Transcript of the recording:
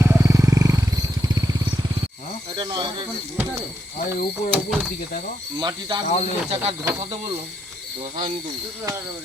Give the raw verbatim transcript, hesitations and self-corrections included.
আর উপরে উপরের দিকে দেখো। মাটিটা চাকা ধসাতে বললাম, ধসায়নি তো।